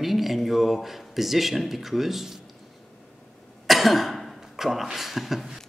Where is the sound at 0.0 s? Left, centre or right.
Centre.